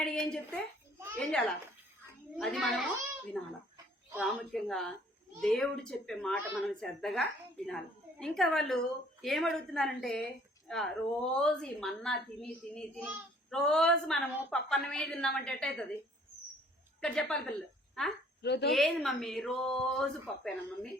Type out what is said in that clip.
అడిగి ఏం చెప్తే ఏం చేయాలా? అది మనము వినాల. ప్రాముఖ్యంగా దేవుడు చెప్పే మాట మనం శ్రద్ధగా వినాలి. ఇంకా వాళ్ళు ఏమడుగుతున్నారంటే, రోజు ఈ మన్నా తిని తిని తిని రోజు మనము పప్పన్నమే తిన్నామంటే ఎట్టయితుంది? ఇక్కడ చెప్పాలి పిల్లలు. ఏంది మమ్మీ రోజు పప్పేనా మమ్మీ?